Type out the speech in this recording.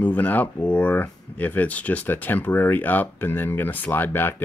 Moving up, or if it's just a temporary up and then going to slide back